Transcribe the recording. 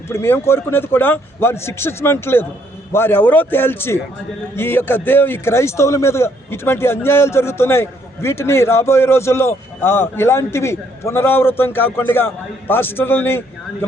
ఇప్పుడు మేము కోరుకునేది కూడా వారిని శిక్షించమంటలేదు, వారు ఎవరో తేల్చి ఈ యొక్క ఈ క్రైస్తవుల మీద ఇటువంటి అన్యాయాలు జరుగుతున్నాయి, వీటిని రాబోయే రోజుల్లో ఇలాంటివి పునరావృతం కాకుండా పాస్టర్లని,